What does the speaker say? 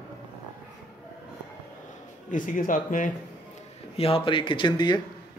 इसी के साथ में यहाँ पर एक किचन दी है।